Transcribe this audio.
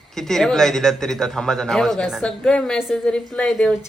किती रिप्लाय दिलात तरी त्या थांबाचा नावच हे बघा, घेणार नाही. सगळे मेसेज रिप्लाय देवचे.